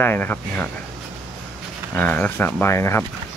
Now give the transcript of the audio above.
ได้นะครับนะฮะ ลักษณะใบนะครับ